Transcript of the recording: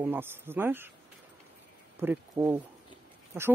У нас, знаешь? Прикол. А что?